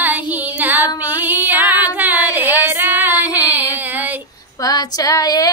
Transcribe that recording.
महीना पिया घरे रहे। पचाए।